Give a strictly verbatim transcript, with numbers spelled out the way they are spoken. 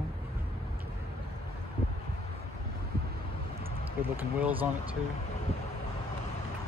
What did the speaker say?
Good looking wheels on it too.